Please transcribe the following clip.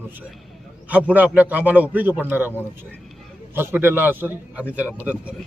आहे. हा पुढे आपल्या कामाला उपयोगी पडणारा माणूस आहे. हॉस्पिटलला असेल, आम्ही त्याला मदत करायची.